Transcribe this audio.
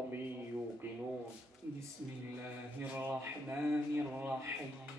يوقنون. بسم الله الرحمن الرحيم.